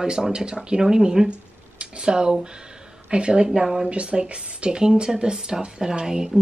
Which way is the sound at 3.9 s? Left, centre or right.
Right.